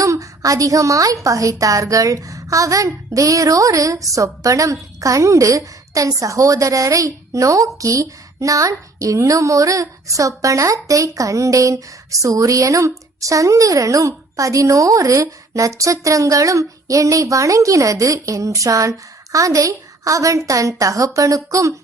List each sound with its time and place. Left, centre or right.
0.0 s a woman's voice: right